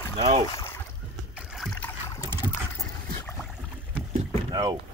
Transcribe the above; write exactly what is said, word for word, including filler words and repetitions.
No. No.